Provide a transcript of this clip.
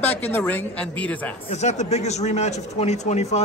Back in the ring and beat his ass. Is that the biggest rematch of 2025?